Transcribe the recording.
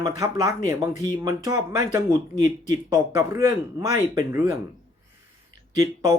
มาทับลักเนี่ยบางทีมันชอบแม่งจะหงุดหงิดจิตตกกับเรื่องไม่เป็นเรื่อง จิตตก